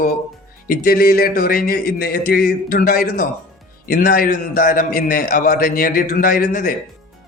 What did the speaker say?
ഇറ്റലിയിലെ ടുറൈനിൽ ഇന്ന് എത്തിയിട്ടുണ്ടായിരുന്നു. ഇന്നായിരുന്നു താരം ഇന്ന് അവാർഡ് നേടിയിട്ടുണ്ടായിരുന്നത്.